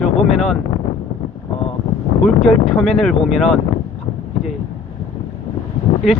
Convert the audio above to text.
보면은 물결 표면을 보면은 이제 1